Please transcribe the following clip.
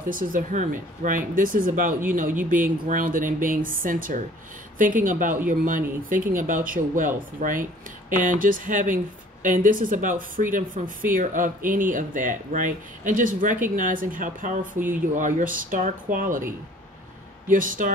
This is the Hermit, right? This is about, you know, you being grounded and being centered, thinking about your money, thinking about your wealth, right? And just having, and this is about freedom from fear of any of that, right? And just recognizing how powerful you are, your star quality, your star.